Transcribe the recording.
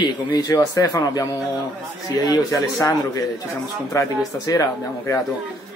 Come diceva Stefano, abbiamo sia io sia Alessandro che ci siamo scontrati questa sera, abbiamo creato